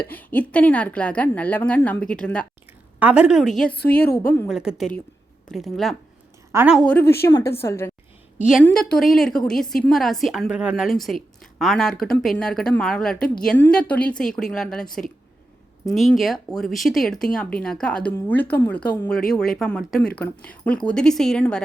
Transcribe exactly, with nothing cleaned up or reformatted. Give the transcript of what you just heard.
இத்தனை நாட்களாக நல்லவங்கன்னு நம்பிக்கிட்டு இருந்தா அவர்களுடைய சுயரூபம் உங்களுக்கு தெரியும். புரியுதுங்களா? ஆனால் ஒரு விஷயம் மட்டும் சொல்கிறேன், எந்த துறையில் இருக்கக்கூடிய சிம்ம ராசி அன்பர்களாக இருந்தாலும் சரி, ஆணாக இருக்கட்டும் பெண்ணாக இருக்கட்டும் மாணவர்களாக இருக்கட்டும், எந்த தொழில் செய்யக்கூடியவங்களாக இருந்தாலும் சரி, நீங்கள் ஒரு விஷயத்தை எடுத்தீங்க அப்படின்னாக்கா அது முழுக்க முழுக்க உங்களுடைய உழைப்பாக மட்டும் இருக்கணும். உங்களுக்கு உதவி செய்கிறேன்னு வர.